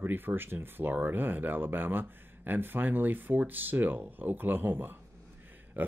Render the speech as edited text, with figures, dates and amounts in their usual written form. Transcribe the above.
First in Florida and Alabama, and finally Fort Sill, Oklahoma. A